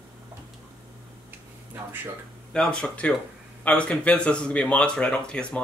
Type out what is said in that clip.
Now I'm shook. Now I'm shook too. I was convinced this was going to be a monster. I don't taste monster.